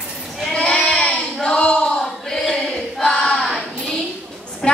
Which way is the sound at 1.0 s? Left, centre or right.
Centre.